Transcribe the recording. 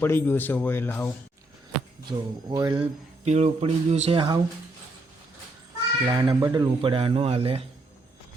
પડી ગયું છે ઓઇલ હાવ. જો, ઓઇલ પીળું પડી ગયું છે હાવ, એટલે આને બદલવું પડે, આ ન હાલે.